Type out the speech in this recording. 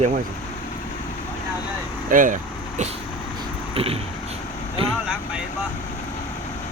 สียงว่าสิ เออ แล้วเอาหลังไปบ่